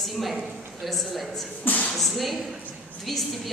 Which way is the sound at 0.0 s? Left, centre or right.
Centre.